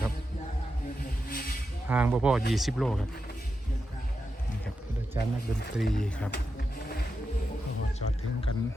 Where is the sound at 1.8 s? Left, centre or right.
Centre.